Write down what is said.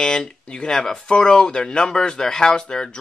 And you can have a photo, their numbers, their house, their address.